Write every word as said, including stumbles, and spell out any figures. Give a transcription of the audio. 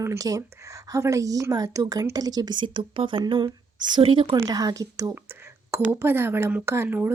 ಅರುಣ್ಗೆ ಅವಳ ಈ ಮಾತು ಗಂಟಲಿಗೆ ಬಿಸಿ ತುಪ್ಪವನ್ನು ಸುರಿದುಕೊಂಡ ಹಾಗಿತ್ತು. ಕೋಪದ ಅವಳ ಮುಖ ನೋಡು.